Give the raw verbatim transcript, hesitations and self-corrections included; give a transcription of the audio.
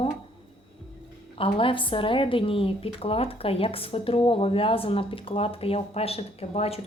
Але всередині підкладка як светрова в'язана підкладка. Я вперше таке бачу.